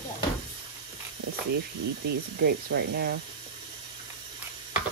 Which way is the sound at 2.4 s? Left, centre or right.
Right.